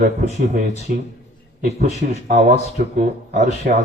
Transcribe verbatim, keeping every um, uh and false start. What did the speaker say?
খুশি হয়েছি, এই খুশির আওয়াজটুকু আরশে।